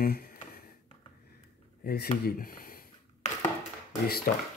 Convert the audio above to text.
El sijil. Listo.